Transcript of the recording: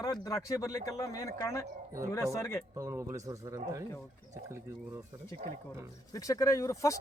ದ್ರಾಕ್ಷಿ ಬರ್ಲಿಕ್ಕೆಲ್ಲ ಮೇನ್ ಕಾರಣ ಇವರೇ ಸರ್ಗೆ. ಪವನ್ ಓಬಳೇಶ್ವರ ಸರ್ ಅಂತ ಹೇಳಿ, ಚಿಕ್ಕಲಿಕ್ಕಿ ಊರವ್ರು ಸರ್. ಚಿಕ್ಕಲಿಕ್ಕವರು. ವೀಕ್ಷಕರೇ, ಇವರು ಫಸ್ಟ್.